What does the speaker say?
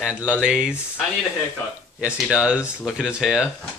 And lollies. I need a haircut. Yes, he does. Look at his hair.